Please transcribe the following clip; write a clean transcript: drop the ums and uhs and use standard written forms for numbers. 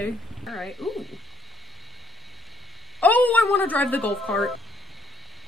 Alright, ooh. Oh, I want to drive the golf cart.